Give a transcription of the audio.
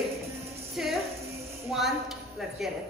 2, 1, let's get it.